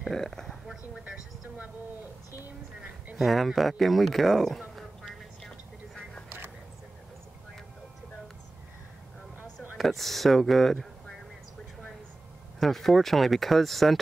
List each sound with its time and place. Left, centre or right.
0.1 s speech: centre
0.5 s a sound: centre
3.2 s speech: centre
9.8 s speech: centre
12.5 s speech: centre